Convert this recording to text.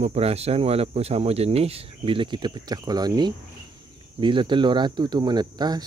Perasan walaupun sama jenis, bila kita pecah koloni, bila telur ratu tu menetas,